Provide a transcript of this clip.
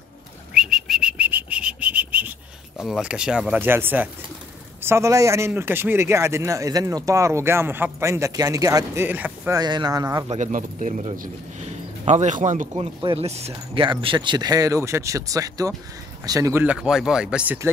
الله الكشامرة جالسات. بس هذا لا يعني انه الكشميري قاعد، إذا انه طار وقام وحط عندك يعني قاعد إيه الحفايه هنا أنا عرضه قد ما بتطير من رجلي. هذا يا اخوان بكون الطير لسه قاعد بشدشد حيله وبشدشد صحته عشان يقول لك bye bye، بس.